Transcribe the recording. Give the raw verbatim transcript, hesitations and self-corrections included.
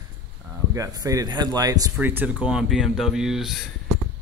Uh, we got faded headlights, pretty typical on B M Ws.